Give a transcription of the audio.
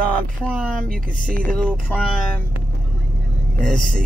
Prime. You can see the little Prime. Let's see.